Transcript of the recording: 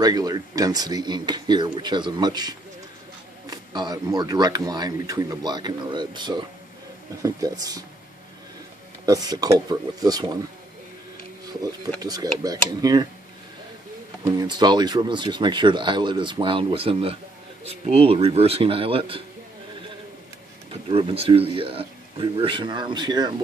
Regular density ink here, which has a much more direct line between the black and the red. So I think that's the culprit with this one. So let's put this guy back in here. When you install these ribbons, just make sure the eyelet is wound within the spool, the reversing eyelet. Put the ribbons through the reversing arms here on